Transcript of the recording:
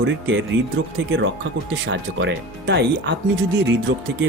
শরীরকে হৃদরোগ থেকে রক্ষা করতে সাহায্য করে। তাই আপনি যদি হৃদরোগ থেকে